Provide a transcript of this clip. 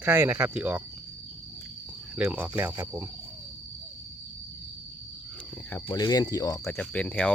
ไข่นะครับที่ออก เริ่มออกแล้วครับผม นี่ครับบริเวณที่ออกก็จะเป็นแถว